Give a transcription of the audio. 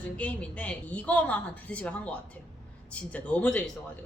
게임인데 이거만 한 두세 시간 한 것 같아요. 진짜 너무 재밌어가지고.